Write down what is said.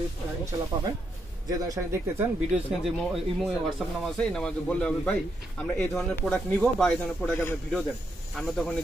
ইনশাল্লাহ পাবেন। যে ধরনের শাড়ি দেখতে চান, ভিডিও স্ক্রিনে যে imo WhatsApp number আছে, এই নাম্বার বললে হবে ভাই আমরা এই ধরনের প্রোডাক্ট নিব বা এই ধরনের প্রোডাক্ট আপনি ভিডিও দেন, আমরা তখন।